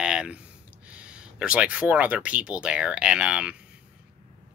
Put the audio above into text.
And there's like four other people there, and